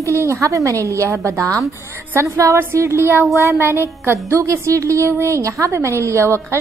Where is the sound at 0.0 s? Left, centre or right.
Right.